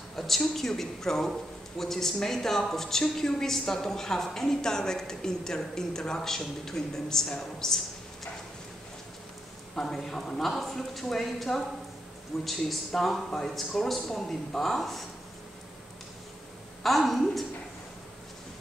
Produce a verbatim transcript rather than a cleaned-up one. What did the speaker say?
A two-qubit probe, which is made up of two qubits that don't have any direct inter interaction between themselves. I may have another fluctuator, which is done by its corresponding bath, and